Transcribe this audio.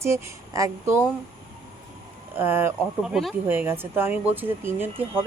একদম অটো ভর্তি হয়ে গেছে। তো আমি বলছি যে তিনজন কি হবে?